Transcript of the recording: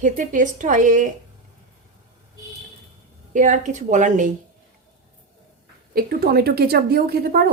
খেতে টেস্ট হয়, এ আর কিছু বলার নেই। একটু টমেটো কেচাপ দিয়েও খেতে পারো।